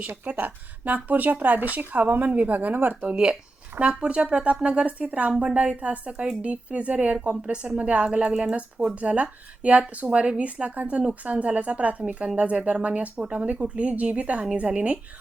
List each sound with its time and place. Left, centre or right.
0.3 s speech: right
3.1 s speech: centre